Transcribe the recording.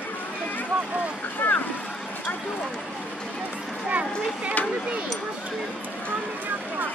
Can we sit on the beach?